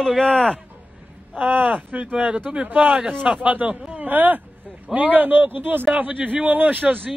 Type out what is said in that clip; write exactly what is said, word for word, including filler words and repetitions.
Lugar. Ah, filho do ego, tu me paga, safadão. Hã? Me enganou com duas garrafas de vinho, uma lanchazinha.